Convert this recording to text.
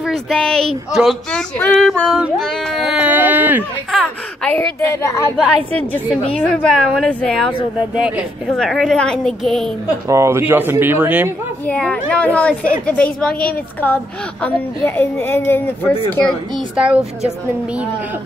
Bieber's Day. Justin Bieber's Day! I heard that, but I said Justin Bieber, but I want to say also that day because I heard it in the game. Oh, the Justin Bieber game? Yeah, no, it's a baseball game. It's called, yeah, and then the first character you start with Justin Bieber.